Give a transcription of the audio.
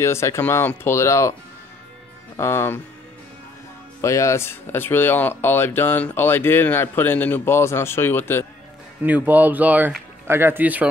The other side come out and pulled it out. But yeah, that's really all I've done. All I did, and I put in the new bulbs, and I'll show you what the new bulbs are. I got these from